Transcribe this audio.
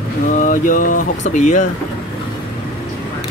យក60រៀល។